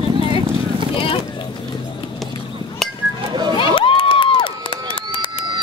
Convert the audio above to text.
Yeah.